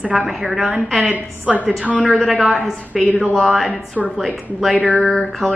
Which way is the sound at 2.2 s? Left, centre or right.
Centre.